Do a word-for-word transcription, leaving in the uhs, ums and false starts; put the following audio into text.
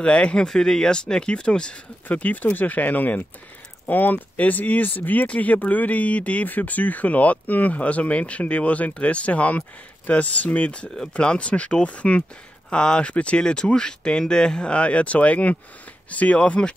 Reichen für die ersten Ergiftungs-, Vergiftungserscheinungen. Und es ist wirklich eine blöde Idee für Psychonauten, also Menschen, die was Interesse haben, dass mit Pflanzenstoffen äh, spezielle Zustände äh, erzeugen, sie auf dem